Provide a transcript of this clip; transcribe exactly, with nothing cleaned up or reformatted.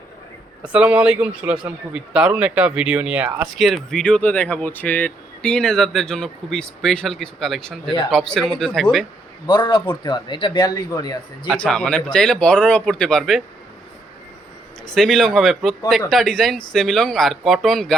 আসসালামু আলাইকুম, চলে আসলাম খুবই দারুণ একটা ভিডিও নিয়ে। আজকের ভিডিওতে দেখাবো হচ্ছে টিনেজারদের জন্য খুবই স্পেশাল কিছু কালেকশন, যেটা টপসের মধ্যে থাকবে। বড়রা পড়তে পারবে, এটা বিয়াল্লিশ বডি আছে। যে কেউ আচ্ছা, মানে পড়তে পারবে। চাইলে বড়রাও পড়তে পারবে। সেমি লং হবে প্রত্যেকটা design, semi long আর কটন।